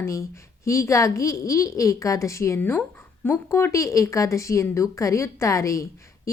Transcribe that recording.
ಹೀಗಾಗಿ ಈ ಏಕಾದಶಿಯನ್ನು ಮುಕ್ಕೋಟಿ ಏಕಾದಶಿ ಎಂದು ಕರೆಯುತ್ತಾರೆ.